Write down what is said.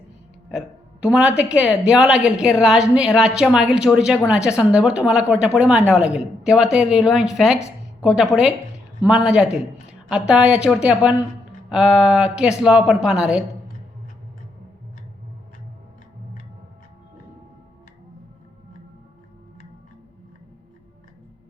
तुम्हाला ते द्यावं लागेल की राजच्या मागील चोरीच्या गुन्ह्याच्या संदर्भात तुम्हाला कोर्टापुढे मांडावं लागेल, तेव्हा ते रिलेव्हंट फॅक्ट्स कोर्टापुढे मानले जातील. आता याच्यावरती आपण केस लॉ आपण पाहणार आहेत.